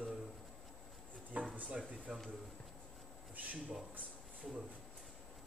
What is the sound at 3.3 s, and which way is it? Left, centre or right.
Speech, right.